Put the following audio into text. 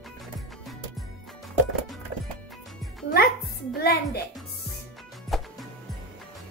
Let's blend it.